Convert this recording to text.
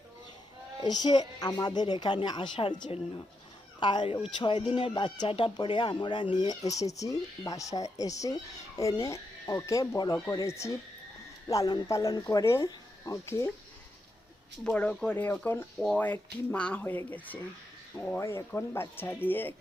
এসে আমাদের এখানে আসার জন্য। আর ওই 6 দিনের বাচ্চাটা পরে আমরা নিয়ে এসেছি বাসায়, এসে এনে ওকে বড় করেছি, লালন পালন করে ওকে বড় করে এখন ও একটি মা হয়ে গেছে। ও এখন বাচ্চা দিয়ে।